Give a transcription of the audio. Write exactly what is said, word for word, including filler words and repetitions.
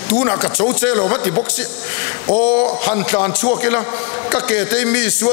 Tuna ka cho che lo ma ti box o han tlan chuak ila ka ke te mi.